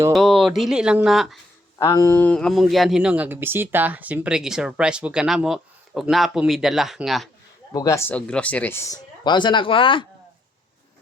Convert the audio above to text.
So dili lang na ang among gianhin, no, nga gibisita, siyempre gi-surprise pud kanamo og naa po mi dala nga bugas og groceries. Kuan sa nako ha.